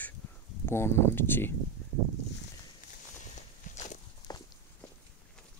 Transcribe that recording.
Burnun içi.